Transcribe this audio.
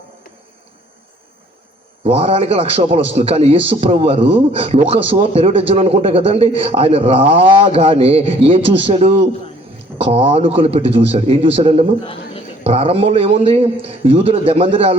వారానికి 1,00,000 రూపాయలు వస్తుంది. కానీ యేసు ప్రభు వారు లూకా సువార్త 20 అధ్యాయం అనుకుంటా కదండి, ఆయన రాగానే ఏం చూశాడు? కానుకలు పెట్టి చూశాడు. ఏం చూశాడండి అమ్మా? ప్రారంభంలో ఏముంది? యూదుల మందిరాలు.